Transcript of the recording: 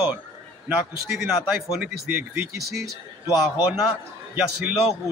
Να ακουστεί δυνατά η φωνή της διεκδίκησης, του αγώνα για συλλόγους.